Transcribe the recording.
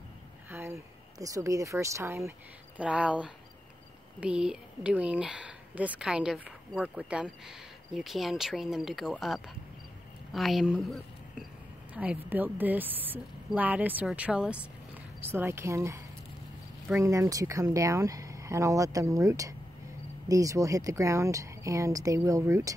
This will be the first time that I'll be doing this kind of work with them. You can train them to go up. I've built this lattice or trellis so that I can bring them to come down, and I'll let them root. These will hit the ground and they will root.